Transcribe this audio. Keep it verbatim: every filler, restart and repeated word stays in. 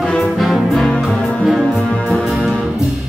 (no speech)